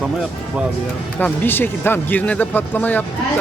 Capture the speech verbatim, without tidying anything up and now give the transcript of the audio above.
Patlama yaptık be abi ya. Tamam bir şekilde tamam Girne'de patlama yaptık da.